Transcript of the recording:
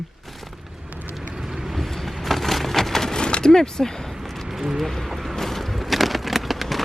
Bitti mi hepsi?